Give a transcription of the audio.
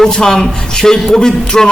পৌঁছান সেই পবিত্র।